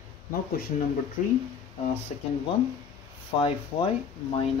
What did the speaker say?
Now question number 3, second one, 5y minus.